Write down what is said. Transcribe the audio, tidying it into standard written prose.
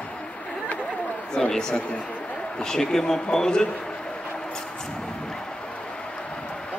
So, jetzt hat der Schecke mal Pause.